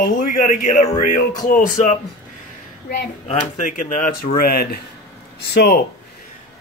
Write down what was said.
We got to get a real close up. Red. I'm thinking that's red. So,